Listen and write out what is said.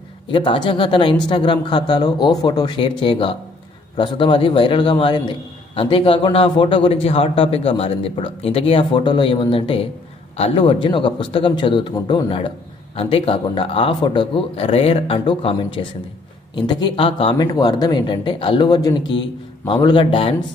ఇక తాజాగా తన ఇన్స్టాగ్రామ్ ఖాతాలో ఓ ఫోటో షేర్ చేయగా ప్రస్తుతం అది వైరల్గా మారింది. అంతేకాకుండా ఆ ఫోటో గురించి హాట్ టాపిక్గా మారింది ఇప్పుడు. ఇంతకీ ఆ ఫోటోలో ఏముందంటే అల్లు అర్జున్ ఒక పుస్తకం చదువుకుంటూ ఉన్నాడు. అంతేకాకుండా ఆ ఫోటోకు రేర్ అంటూ కామెంట్ చేసింది. ఇంతకీ ఆ కామెంట్కు అర్థం ఏంటంటే అల్లు అర్జున్కి మామూలుగా డ్యాన్స్.